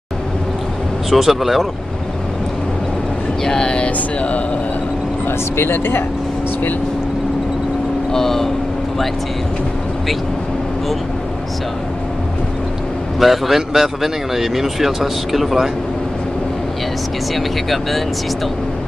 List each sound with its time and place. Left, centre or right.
1.1 s speech: centre
3.4 s a sound: centre
5.6 s speech: left
8.1 s speech: centre
13.2 s speech: centre
17.4 s speech: centre